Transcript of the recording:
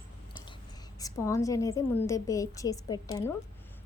Sponge అనేది ముందే bake చేసి పెట్టాను.